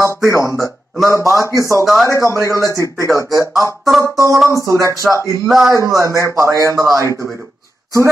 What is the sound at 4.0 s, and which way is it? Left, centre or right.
A man's voice, right.